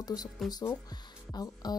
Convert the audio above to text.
Tusuk-tusuk.